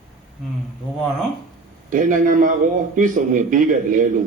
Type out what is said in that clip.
သဘောပေါက်နော်။ ဘယ်နိုင်ငံမှာကောတွေ့ဆုံခွင့်ပေးခဲ့တယ်လဲလို့။